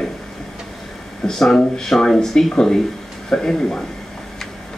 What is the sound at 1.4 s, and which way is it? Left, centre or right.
Speech, centre.